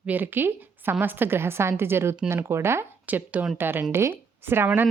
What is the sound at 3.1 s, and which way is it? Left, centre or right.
A woman's voice, right.